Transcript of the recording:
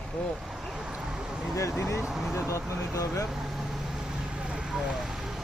তো নিজের জিনিস নিজের যত্ন নিতে হবে। তো।